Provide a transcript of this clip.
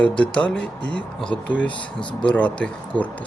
Деталі і готуюсь збирати корпус.